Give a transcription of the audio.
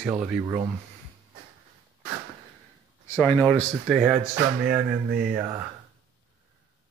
Utility room. So I noticed that they had some in the